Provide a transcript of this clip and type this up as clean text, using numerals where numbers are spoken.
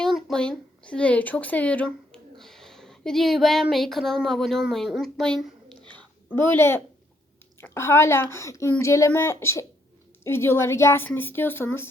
Unutmayın. Sizleri çok seviyorum. Videoyu beğenmeyi, kanalıma abone olmayı unutmayın. Böyle hala inceleme videoları gelsin istiyorsanız.